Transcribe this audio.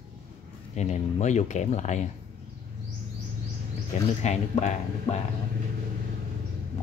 Cây này mình mới vô kẽm lại, kẽm nước 2, nước 3, nước 3.